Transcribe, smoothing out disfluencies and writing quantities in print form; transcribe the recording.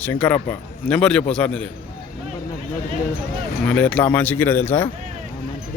Shankarappa. Number చెప్పు sir నీది. మళ్ళీ ఎట్లా మనిషికి తెలుసా?